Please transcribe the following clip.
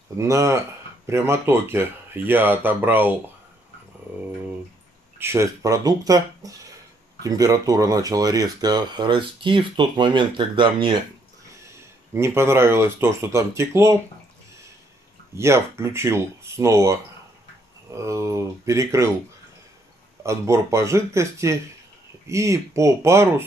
На прямотоке я отобрал часть продукта. Температура начала резко расти. В тот момент, когда мне не понравилось то, что там текло, я включил снова, перекрыл отбор по жидкости и по пару.